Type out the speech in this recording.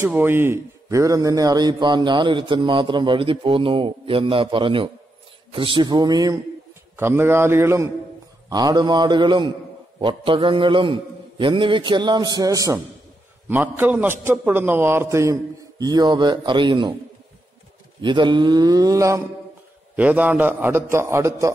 പോയി, വിവരം നിന്നെ അറിയിപ്പാൻ ഞാനൊരുത്തൻ മാത്രം വഴുതിപ്പോന്നു എന്ന് പറഞ്ഞു. കൃഷിഭൂമിയും കന്നുകാലികളും ആടുമാടുകളും ഒട്ടകങ്ങളും എന്നിവയ്ക്കെല്ലാം ശേഷം മക്കൾ നഷ്ടപ്പെടുന്ന വാർത്തയും ഇയ്യോബ് അറിയുന്നു. ഇതെല്ലാം ഏതാണ്ട് അടുത്ത അടുത്ത.